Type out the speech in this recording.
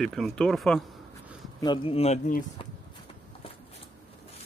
Сыпем торфа на низ.